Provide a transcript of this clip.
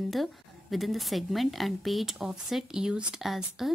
within the segment and page offset used as a